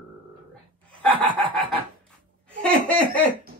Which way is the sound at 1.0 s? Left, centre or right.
Centre.